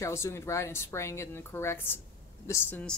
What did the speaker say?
I was doing it right and spraying it in the correct distance.